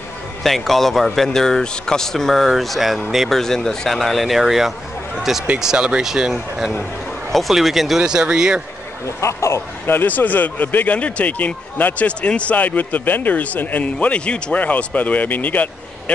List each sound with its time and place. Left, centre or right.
0.4 s speech: centre
8.0 s speech: centre
9.0 s speech: left
9.8 s speech: left